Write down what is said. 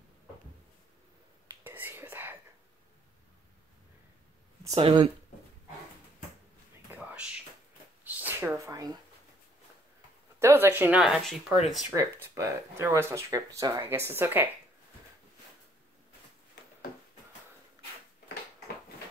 You guys hear that? It's silent. Oh my gosh. It's terrifying. That was actually not actually part of the script, but there was no script, so I guess it's okay.